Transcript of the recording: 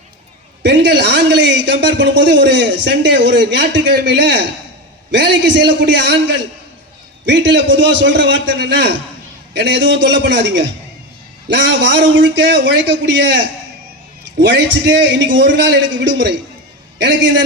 பெண்கள் ஆண்களை கம்பேர் பண்ணும்போது ஒரு சண்டே, ஒரு ஞாயிற்றுக்கிழமையில வேலைக்கு செல்லக்கூடிய ஆண்கள் வீட்டில் பொதுவாக சொல்ற வார்த்தை என்னன்னா, என்னை எதுவும் தொல்லை பண்ணாதீங்க, நான் வாரம் முழுக்க உழைச்சிட்டு இன்னைக்கு ஒரு நாள் எனக்கு விடுமுறை, எனக்கு இந்த.